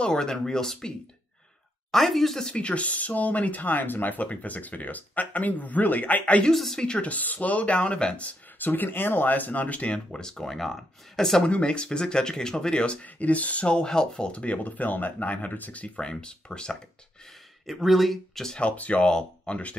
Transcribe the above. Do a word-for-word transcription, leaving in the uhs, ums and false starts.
Slower than real speed. I've used this feature so many times in my Flipping Physics videos. I, I mean, really, I, I use this feature to slow down events so we can analyze and understand what is going on. As someone who makes physics educational videos, it is so helpful to be able to film at nine hundred sixty frames per second. It really just helps y'all understand.